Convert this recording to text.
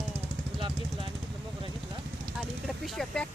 गुलाब घेतला आणि तिथलं मोगरा घेतला. आणि इकडे पिशव्या पॅक.